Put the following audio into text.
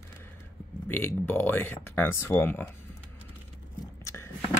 Big boy transformer.